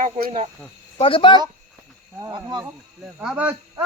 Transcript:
કોઈ ના. પગે પગ. હા, બસ.